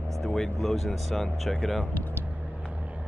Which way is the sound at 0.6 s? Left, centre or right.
Centre.